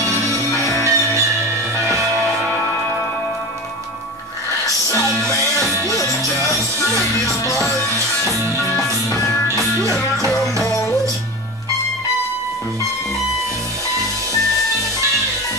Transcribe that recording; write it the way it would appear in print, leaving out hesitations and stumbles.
Salt man has just made his mark and crumbled.